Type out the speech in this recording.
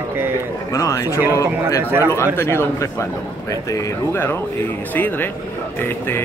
Que Bueno, han hecho el pueblo, han tenido un respaldo. Lúgaro y Cidre.